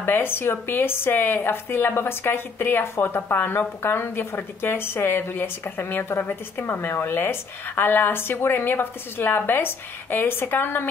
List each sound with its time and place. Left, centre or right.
0.0 s speech: left